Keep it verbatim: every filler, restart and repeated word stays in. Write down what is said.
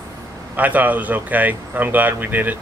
I thought it was okay. I'm glad we did it.